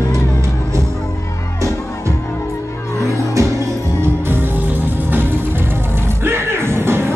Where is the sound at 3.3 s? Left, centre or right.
Right.